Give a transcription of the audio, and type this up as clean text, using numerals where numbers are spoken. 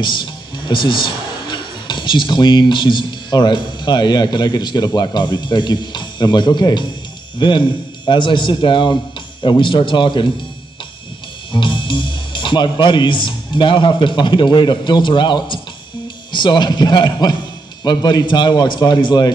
This is, she's clean, she's, all right, hi, yeah, can I just get a black coffee? Thank you. And I'm like, okay. Then, as I sit down and we start talking, my buddies now have to find a way to filter out. So I got my buddy Ty walks by and he's like,